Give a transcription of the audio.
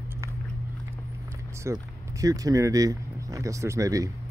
It's a cute community. I guess there's maybe